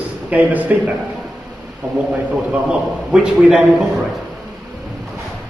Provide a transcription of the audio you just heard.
Gave us feedback on what they thought of our model, which we then incorporated.